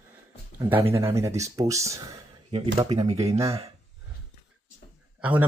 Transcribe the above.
Ang dami na namin na-dispose. Yung iba pinamigay na. Ako.